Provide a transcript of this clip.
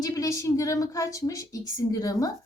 Bileşiğin gramı kaçmış? X'in gramı.